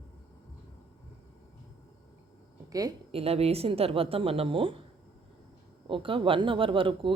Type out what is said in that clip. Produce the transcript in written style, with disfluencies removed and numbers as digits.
Okay, ఇలా వేసిన తర్వాత మనము ఒక 1 అవర్ వరకు.